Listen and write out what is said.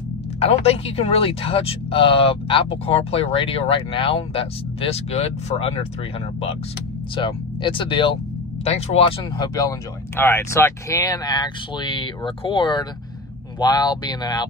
I don't think you can really touch Apple CarPlay radio right now that's this good for under 300 bucks. So it's a deal. Thanks for watching. Hope y'all enjoy. All right, so I can actually record while being in Apple.